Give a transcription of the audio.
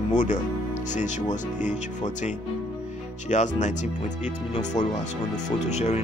Model since she was age 14. She has 19.8 million followers on the photo sharing.